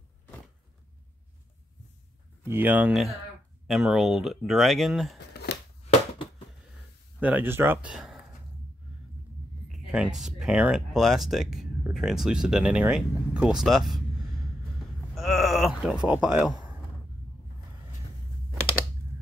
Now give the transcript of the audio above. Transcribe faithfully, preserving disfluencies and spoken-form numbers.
Young Emerald Dragon that I just dropped. Transparent plastic, or translucent at any rate. Cool stuff. Oh, don't fall pile.